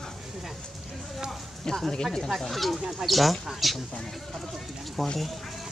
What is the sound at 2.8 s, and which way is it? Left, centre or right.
Speech, centre.